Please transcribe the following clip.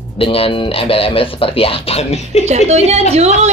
Dengan embel-embel seperti apa nih? Jatuhnya julid.